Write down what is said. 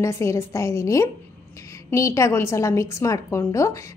ಸೇರಿಸ್ತಾ ಇದ್ದೀನಿ. ನೀಟಾಗಿ ಒಂದು ಸಲ ಮಿಕ್ಸ್ ಮಾಡಿಕೊಂಡು.